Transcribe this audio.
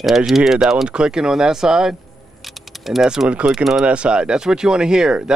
And as you hear, that one's clicking on that side, and that's the one clicking on that side. That's what you want to hear.